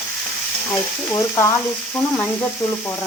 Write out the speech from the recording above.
ஆயிடுச்சு. ஒரு 1/4 ஸ்பூனு மஞ்சத்தூள் போடுறேன்.